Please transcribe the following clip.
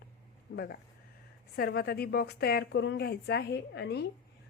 बघा, सर्वात आधी बॉक्स तयार करून घ्यायचा आहे आणि